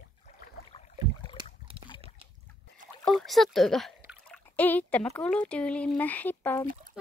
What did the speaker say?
Oh, sattuiko? Ei, tämä kuuluu tyyliimme. Heippa!